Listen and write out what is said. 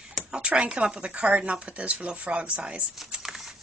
I'll try and come up with a card, and I'll put those for little frog's eyes.